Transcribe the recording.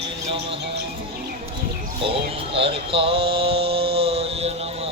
नमः। ॐ अर्काय नमः।